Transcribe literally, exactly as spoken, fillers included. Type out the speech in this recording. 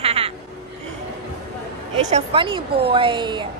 It's a funny boy.